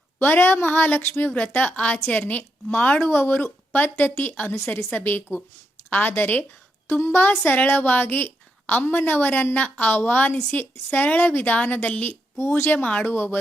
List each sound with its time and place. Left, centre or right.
0.2 s a woman's voice: left
3.0 s a woman's voice: left
12.4 s a woman's voice: left
13.1 s a woman's voice: left